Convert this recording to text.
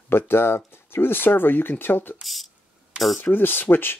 But through the servo, you can tilt, or through the switch,